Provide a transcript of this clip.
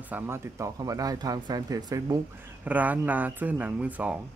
สามารถติดต่อเข้ามาได้ทางแฟนเพจ Facebook ร้านนาเสื้อหนังมือสอง